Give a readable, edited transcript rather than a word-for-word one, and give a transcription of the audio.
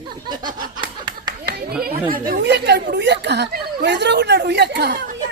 ఉయ్యక్క ఇప్పుడు ఉయ్యక్క ఎదురుగున్నాడు ఉయ్యక్క.